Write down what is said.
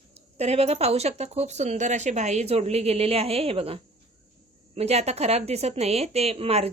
तर हे बघा, पाहू शकता, खूप सुंदर अशी बाही जोडली गेलेली आहे. हे बघा, म्हणजे आता खराब दिसत नाही ते.